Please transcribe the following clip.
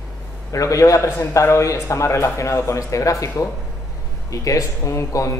Pero lo que yo voy a presentar hoy está más relacionado con este gráfico y que es un